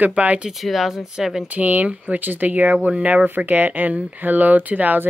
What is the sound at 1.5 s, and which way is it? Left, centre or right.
A woman's voice, right.